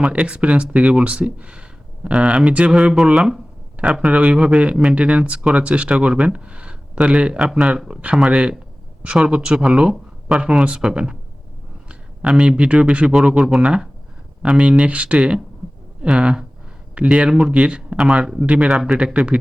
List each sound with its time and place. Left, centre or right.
0.0 s speech: right
3.2 s speech: centre
4.1 s speech: right
9.9 s a sound: centre
10.4 s speech: right
18.7 s speech: centre
18.9 s speech: centre